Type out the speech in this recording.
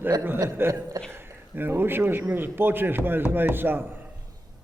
Usiądźmy, spocząć z ojcami.